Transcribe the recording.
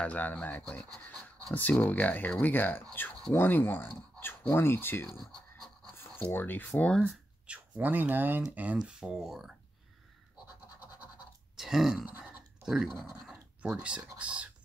Automatically. Let's see what we got here. We got 21, 22, 44, 29, and 4. 10, 31, 46,